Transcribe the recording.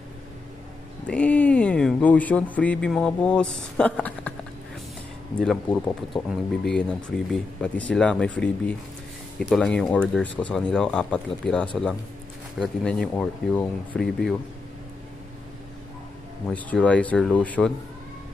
Damn! Lotion, freebie mga boss. Hindi lang puro paputok ang nagbibigay ng freebie. Pati sila may freebie. Ito lang yung orders ko sa kanila. Apat na piraso lang. Pero tingnan niyo yung freebie, oh. Moisturizer lotion.